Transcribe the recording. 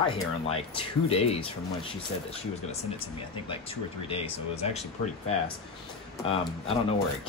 Here in like 2 days from when she said that she was going to send it to me. I think like 2 or 3 days. So it was actually pretty fast. I don't know where it